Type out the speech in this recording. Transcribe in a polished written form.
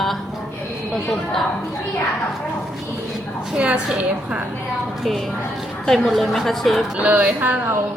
ผสมตาม เชื่อเชฟค่ะ โอเค ใส่หมดเลยไหมคะเชฟ เลยถ้าเรา